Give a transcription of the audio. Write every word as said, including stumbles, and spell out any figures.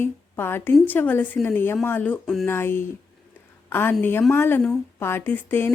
పాటించవలసిన నియమాలు ఉన్నాయి. ఆ నియమాలను పాటిస్తేనే.